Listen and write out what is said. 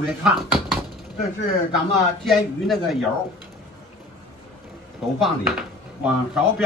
没看，这是咱们煎鱼那个油，都放里，往勺边。